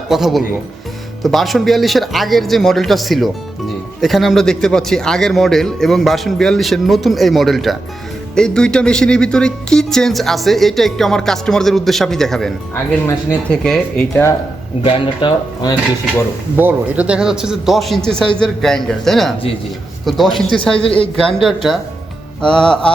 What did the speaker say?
কথা বলবো। তো ভার্সন 42-এর আগের যে মডেলটা ছিল, এখানে আমরা দেখতে পাচ্ছি আগের মডেল এবং ভার্সন 42-এর নতুন এই মডেলটা, এই দুইটা মেশিনের ভিতরে কি চেঞ্জ আছে এটা একটু আমার কাস্টমারদের উদ্দেশ্যে আপনি দেখাবেন। আগের মেশিনের থেকে এইটা গ্রাইন্ডারটা অনেক বেশি বড়। বড়, এটা দেখা যাচ্ছে যে 10 ইঞ্চি সাইজের গ্রাইন্ডার, তাই না? জি জি। তো 10 ইঞ্চি সাইজের এই গ্রাইন্ডারটা।